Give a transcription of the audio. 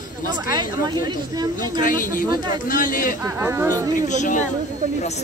В Москве он работал. На Украине его прогнали, он прибежал.